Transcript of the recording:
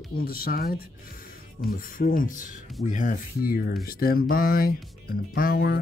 On the side. On the front we have here standby and the power.